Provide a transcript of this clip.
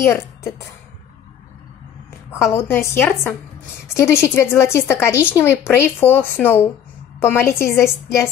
Hearted. Холодное сердце. Следующий цвет золотисто-коричневый, Pray for Snow. Помолитесь для.